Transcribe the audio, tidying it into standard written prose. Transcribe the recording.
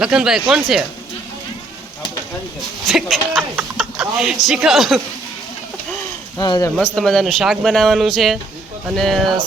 લખનભાઈ કોણ છે? શીખવ. હા, મસ્ત મજાનું શાક બનાવવાનું છે અને.